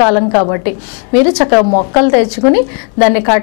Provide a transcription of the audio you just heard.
కాలం కాబట్టి మీరు చక్కగా మొక్కలు తెచ్చుకుని దాన్ని కట్